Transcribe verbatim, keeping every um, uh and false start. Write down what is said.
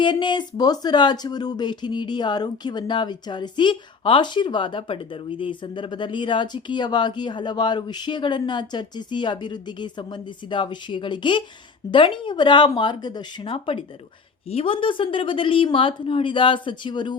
N S Bosaraj ಅವರು ಭೇಟಿ ನೀಡಿ ಆರೋಗ್ಯವನ್ನ ವಿಚಾರಿಸಿ ಆಶೀರ್ವಾದ ಪಡೆದರು. ಇದೇ ಸಂದರ್ಭದಲ್ಲಿ ರಾಜಕೀಯವಾಗಿ ಹಲವಾರು ವಿಷಯಗಳನ್ನು ಚರ್ಚಿಸಿ ಅಭಿವೃದ್ಧಿಗೆ ಸಂಬಂಧಿಸಿದ ವಿಷಯಗಳಿಗೆ ದಣಿಯವರ ಮಾರ್ಗದರ್ಶನ ಪಡೆದರು. ಈ ಒಂದು ಸಂದರ್ಭದಲ್ಲಿ ಮಾತನಾಡಿದ ಸಚಿವರು.